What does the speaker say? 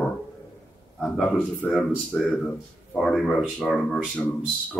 And that was the famous day that Farley Welsh, Lord of Mercy on him,